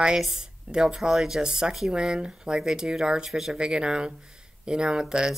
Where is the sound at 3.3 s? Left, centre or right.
Centre.